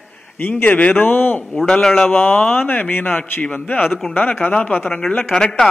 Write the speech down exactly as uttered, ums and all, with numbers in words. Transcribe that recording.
இங்க வெறும் உடலளவான மீனாட்சி வந்து அதுக்குண்டான கதாபாத்திரங்கள்ல கரெக்டா.